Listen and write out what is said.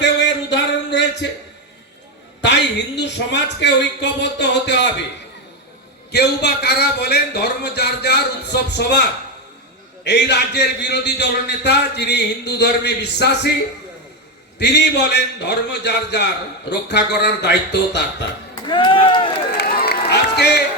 এর উদাহরণ রয়েছে। তাই হিন্দু সমাজকে ঐক্যবদ্ধ হতে হবে। কেউ বা কারা বলেন ধর্ম যার যার, উৎসব সবার। এই রাজ্যের বিরোধী দলনেতা যিনি হিন্দু ধর্মে বিশ্বাসী, তিনি বলেন ধর্ম যার যার, রক্ষা করার দায়িত্ব তার তার। আজকে।